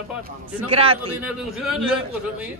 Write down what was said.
Es gratis. Dinero de ustedes, No. cosa mía.